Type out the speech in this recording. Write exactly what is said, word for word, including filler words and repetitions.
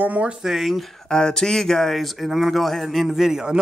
One more thing uh, to you guys, and I'm gonna go ahead and end the video. I know